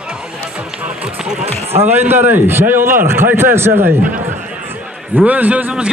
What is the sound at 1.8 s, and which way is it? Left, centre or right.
A man's voice, right.